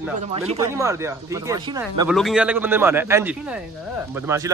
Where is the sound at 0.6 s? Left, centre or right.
Centre.